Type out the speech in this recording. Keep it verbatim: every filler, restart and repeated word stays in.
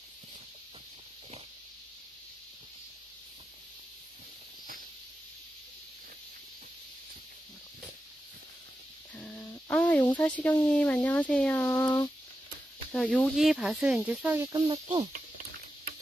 이렇게. 자, 아, 용사시경님 안녕하세요. 그래서 여기 밭은 이제 수확이 끝났고.